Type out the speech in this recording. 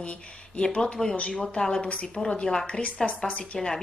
Je plod tvojho života, lebo si porodila Krista Spasiteľa.